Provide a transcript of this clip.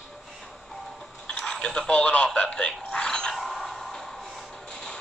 Get the Fallen off that thing.